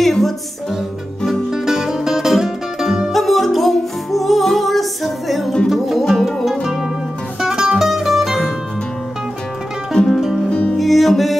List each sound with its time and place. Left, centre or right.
0.0 s music: centre
1.5 s music: centre
3.1 s music: centre
9.9 s music: centre
10.5 s music: left
10.8 s music: centre